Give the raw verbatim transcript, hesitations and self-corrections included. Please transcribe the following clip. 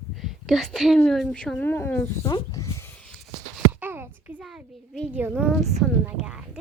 Gösteremiyorum şu an ama olsun. Evet, güzel bir videonun sonuna geldik.